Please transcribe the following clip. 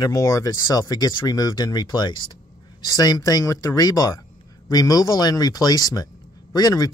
Or more of itself, it gets removed and replaced. Same thing with the rebar. Removal and replacement. We're going to